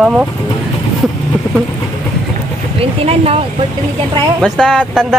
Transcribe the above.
Mo? 29 na, birthday ni Jan Ray. Basta tanda.